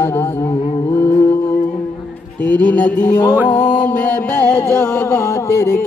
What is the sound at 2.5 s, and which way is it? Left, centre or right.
Music, left.